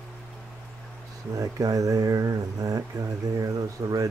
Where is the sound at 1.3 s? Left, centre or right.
Right.